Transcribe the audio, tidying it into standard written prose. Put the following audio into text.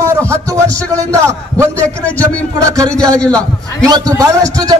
ಸುಮಾರು 10 ವರ್ಷಗಳಿಂದ 1 ಎಕರೆ ಜಮೀನು ಕೂಡ ಖರೀದಿ ಆಗಿಲ್ಲ. ಇವತ್ತು ಬಹಳಷ್ಟು ಜನ.